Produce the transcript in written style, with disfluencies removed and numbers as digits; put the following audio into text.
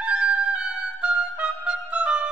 (no speech)